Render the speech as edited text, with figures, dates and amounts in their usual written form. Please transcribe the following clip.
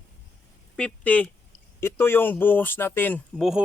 50, ito yung buhos natin. Buhos.